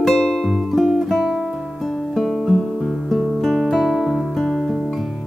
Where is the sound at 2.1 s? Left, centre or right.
Centre.